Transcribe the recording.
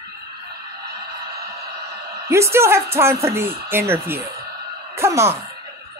You still have time for the interview. Come on.